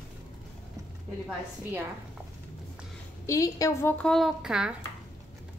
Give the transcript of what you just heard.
Ele vai esfriar. E eu vou colocar.